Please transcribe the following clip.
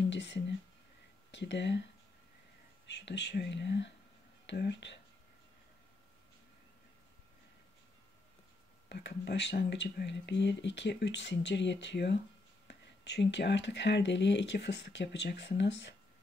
İkincisini 2 de şu da şöyle 4. Bakın başlangıcı böyle 1 2 3 zincir yetiyor. Çünkü artık her deliğe 2 fıstık yapacaksınız.